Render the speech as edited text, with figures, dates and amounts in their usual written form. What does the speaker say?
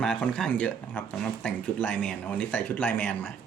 มาค่อนข้างเยอะนะครับสำหรับแต่งชุดไลน์แมนวันนี้ใส่ชุดไลน์แมนมา